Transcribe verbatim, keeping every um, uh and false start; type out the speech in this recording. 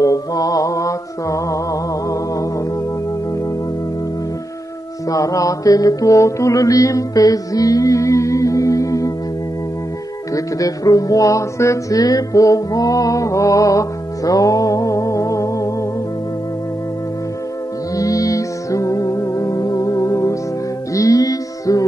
Povața. Să arate în totul limpezit cât de frumoasă ți-e povața. Iisus, Iisus.